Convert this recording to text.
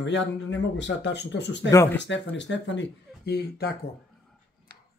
Ja ne mogu sad tačno, to su Stefani, Stefani, Stefani i tako.